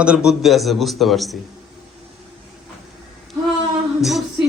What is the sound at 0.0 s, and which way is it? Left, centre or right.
A woman's voice, centre.